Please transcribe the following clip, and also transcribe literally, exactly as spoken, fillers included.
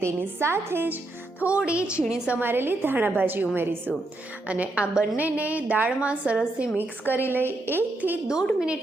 તેની સાથે જ થોડી ઝીણી સમારેલી ધાણાભાજી ઉમેરીશું અને આ બંનેને દાળમાં સરસથી મિક્સ કરી લઈ એકથી દોઢ મિનિટ.